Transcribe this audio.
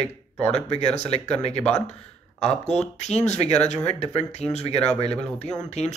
Product वगैरह select करने के बाद आपको थीम्स वगैरह जो है, डिफरेंट थीम्स वगैरह अवेलेबल होती हैं, उन थीम्स।